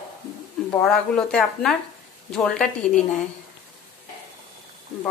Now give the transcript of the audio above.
বড়াগুলোতে আপনার ঝোলটা টেনে নেয়।